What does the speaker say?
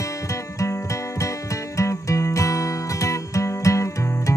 (no speech)